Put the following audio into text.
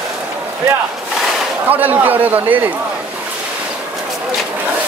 ကောက်တဲ့လူတယောက်တည်းတော့နေနေ။